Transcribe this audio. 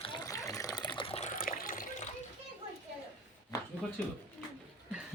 দুষ্টুমি করছিল?